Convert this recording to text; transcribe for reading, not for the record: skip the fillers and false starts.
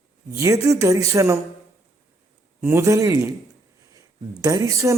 எது தரிசனம்? முதலில் தரிசனம்.